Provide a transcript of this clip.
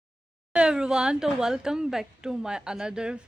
Everyone, to welcome back to my another